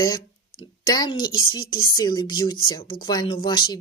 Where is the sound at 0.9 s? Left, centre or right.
Centre.